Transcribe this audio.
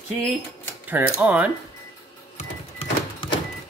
Key, turn it on.